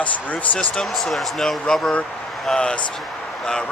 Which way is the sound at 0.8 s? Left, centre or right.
Centre.